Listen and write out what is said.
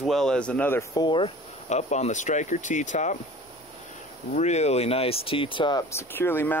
As well as another 4 up on the Striker T-top. Really nice T-top, securely mounted.